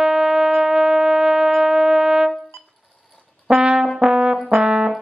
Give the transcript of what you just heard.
(no speech)